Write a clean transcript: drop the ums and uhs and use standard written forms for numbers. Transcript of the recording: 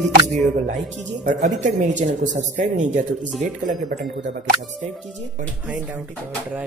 इस वीडियो को लाइक कीजिए और अभी तक मेरे चैनल को सब्सक्राइब नहीं किया तो इस रेड कलर के बटन को दबा के सब्सक्राइब कीजिए और find out the.